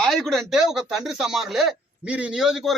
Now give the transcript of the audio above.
నాయకుడు అంటే ఒక తండ్రి సమానులే. మీరు ఈ నియోజకవర్గ.